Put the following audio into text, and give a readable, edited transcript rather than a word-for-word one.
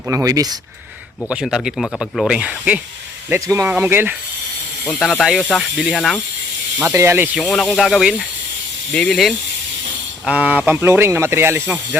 Po ng Huwebes. Bukas yung target ko makapag-flooring. Okay, let's go mga kamungkil. Punta na tayo sa bilihan ng materialis. Yung una kong gagawin, bibilhin pang-flooring na materialis, no.